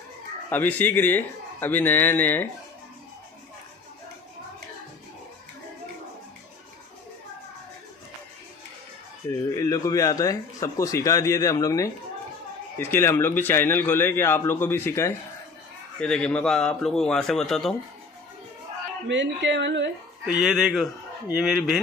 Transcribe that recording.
अभी सीख रही है, अभी नया नया है। इन लोग को भी आता है, सबको सिखा दिए थे हम लोग ने। इसके लिए हम लोग भी चैनल खोले कि आप लोग को भी सिखाए। ये देखिए, मैं आप लोग को वहाँ से बताता हूँ। मेन क्या मालूम है? तो ये देखो, ये मेरी बहन।